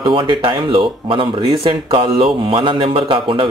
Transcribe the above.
అటువంటి టైంలో మనం రీసెంట్ కాల్లో మన నెంబర్ కాకుండా